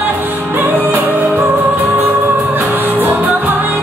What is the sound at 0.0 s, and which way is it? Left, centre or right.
Music, right.